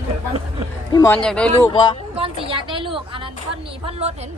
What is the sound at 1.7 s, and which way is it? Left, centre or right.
Speech, centre.